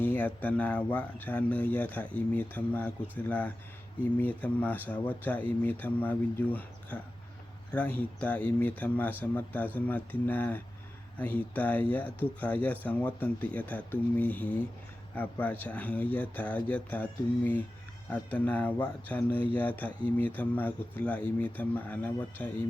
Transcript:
attanāva jāneyyātha. Ime dhammā kusalā, ime dhammā sāvajjā, ime dhammā viññugarahitā, ime dhammā samattā samādinnā ahitāya dukkhāya saṃvattanti. Atha tumhe pajaheyyātha. Yathā tumhe attanāva jāneyyātha. Ime dhammā kusalā, ime dhammā anavajjā,